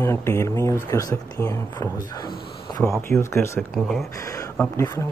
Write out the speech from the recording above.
Tell में use कर सकती हैं, फ्रॉक यूज़ कर सकती हैं। आप डिफरेंट।